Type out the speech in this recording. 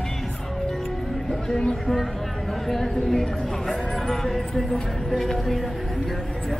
Noche más corta que nunca termina, de comerte la vida.